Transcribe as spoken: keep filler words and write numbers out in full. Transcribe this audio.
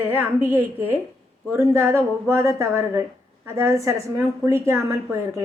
அம்பிகைக்கு பொருந்தாத ஒவ்வாத தவறுகள், அதாவது சில சமயம் குளிக்காமல் போயிருக்கலாம்.